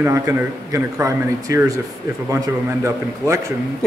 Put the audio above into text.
Not gonna cry many tears if a bunch of them end up in collection.